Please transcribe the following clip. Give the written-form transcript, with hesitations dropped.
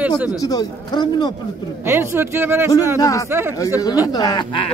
Ichida 40 million puli turibdi. Endi siz o'tkazib berasizlar dedingiz-da. Pulini.